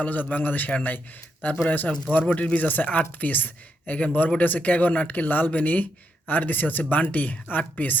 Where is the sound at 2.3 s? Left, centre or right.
Left.